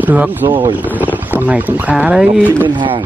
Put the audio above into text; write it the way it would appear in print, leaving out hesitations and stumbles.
Được rồi. Con này cũng khá đấy.